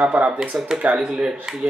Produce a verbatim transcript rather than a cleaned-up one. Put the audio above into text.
पर आप देख सकते हो कैलकुलेट। ये।